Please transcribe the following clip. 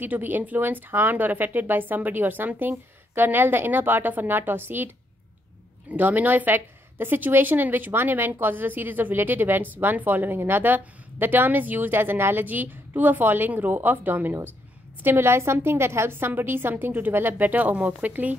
To be influenced, harmed or affected by somebody or something. Kernel, the inner part of a nut or seed. Domino effect, the situation in which one event causes a series of related events, one following another. The term is used as analogy to a falling row of dominoes. Stimuli, something that helps somebody, something to develop better or more quickly.